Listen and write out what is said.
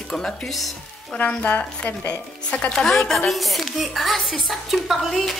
C'est quoi ma puce? オランダせんべい。酒田 ベ ーカ Ah bah oui, c'est des... Ah, c'est ça que tu me parlais.